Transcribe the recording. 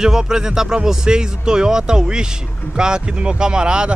Hoje eu vou apresentar pra vocês o Toyota Wish, o carro aqui do meu camarada.